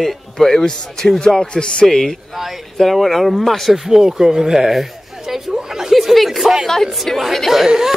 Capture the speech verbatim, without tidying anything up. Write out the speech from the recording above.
But it was too dark to see. Right. Then I went on a massive walk over there. James, you're walking like You've been gone like two minutes.